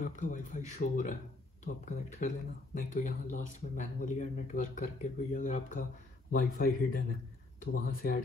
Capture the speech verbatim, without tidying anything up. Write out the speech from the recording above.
आपका wifi show हो रहा है तो आप कनेक्ट कर लेना, नहीं तो यहाँ लास्ट में manually add network करके भी अगर आपका वाईफाई हिडन है तो वहाँ से ऐड।